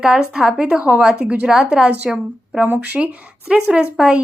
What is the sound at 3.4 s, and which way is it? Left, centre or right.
Speech, centre.